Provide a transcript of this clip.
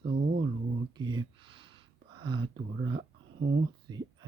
So loke pāturahosi